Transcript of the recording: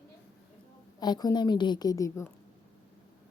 এখন আমি ঢেকে দিব।